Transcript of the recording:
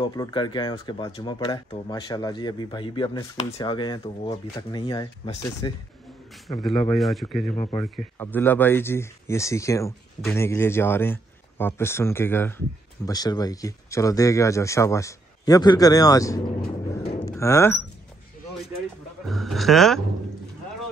Upload करके आए, उसके बाद जुमा पड़ा है। तो माशाल्लाह जी अभी भाई भी अपने स्कूल से आ गए हैं, तो वो अभी तक नहीं आए मस्जिद से। अब्दुल्ला भाई आ चुके हैं जुमा पढ़ के। अब्दुल्ला भाई जी ये सीखे देने के लिए जा रहे हैं वापस उनके घर बशर भाई की। चलो दे के आ जाओ, शाबाश। या फिर करें आज। हाँ? हाँ?